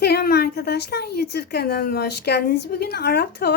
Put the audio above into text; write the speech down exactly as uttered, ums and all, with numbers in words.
Selam arkadaşlar, YouTube kanalıma hoş geldiniz. Bugün Arap tava